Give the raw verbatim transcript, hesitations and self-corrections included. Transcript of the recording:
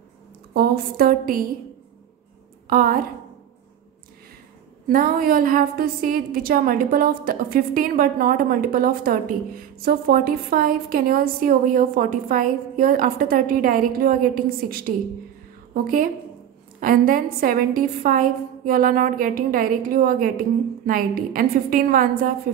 Of thirty are, now you will have to see which are multiple of fifteen but not a multiple of thirty. So forty-five, can you all see over here forty-five? Here after thirty directly you are getting sixty. Okay, and then seventy-five you all are not getting directly, you are getting ninety, and fifteen ones are